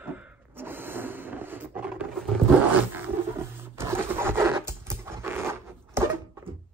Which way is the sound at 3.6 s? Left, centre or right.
Right.